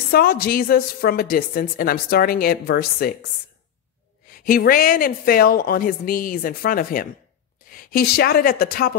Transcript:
Saw Jesus from a distance, and I'm starting at verse 6. He ran and fell on his knees in front of him. He shouted at the top